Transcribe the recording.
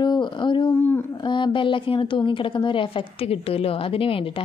ഒരു ബെല്ലൊക്കെ ഇങ്ങനെ തൂങ്ങിക്കിടക്കുന്ന ഒരു എഫക്റ്റ് കിട്ടുമല്ലോ, അതിന് വേണ്ടിയിട്ട്.